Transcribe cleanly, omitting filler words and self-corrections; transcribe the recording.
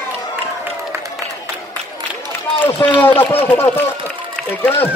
Un applauso para todos e gracias.